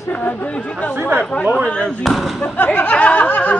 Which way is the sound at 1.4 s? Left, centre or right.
Centre.